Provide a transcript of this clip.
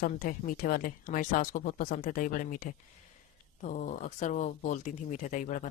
पसंद थे मीठे वाले, हमारी सास को बहुत पसंद थे दही बड़े मीठे, तो अक्सर वो बोलती थी मीठे दही बड़े।